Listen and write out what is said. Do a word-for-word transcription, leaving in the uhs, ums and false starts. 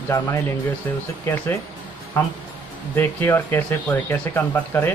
Germany language है उसे कैसे हम देखें और कैसे पढ़े, कैसे कन्वर्ट करें।